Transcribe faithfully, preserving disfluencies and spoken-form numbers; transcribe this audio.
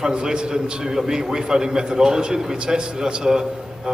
Translated into a wayfinding methodology that we tested at a,